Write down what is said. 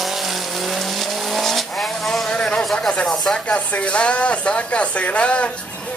No, no, nene, no, sácasela, sácasela, sácasela.